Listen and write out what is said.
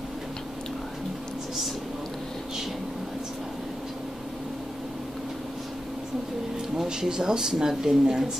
Just see a little bit of the chin, that's about it. Oh, she's all snugged in there.